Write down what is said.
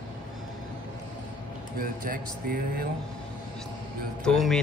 We'll check still. We'll 2 minutes.